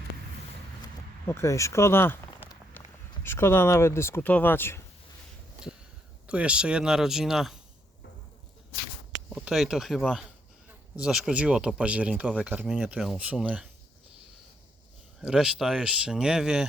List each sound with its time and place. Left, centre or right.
1.3 s speech: left
4.3 s speech: left
6.2 s speech: centre
9.5 s speech: centre
10.9 s speech: centre
15.2 s speech: centre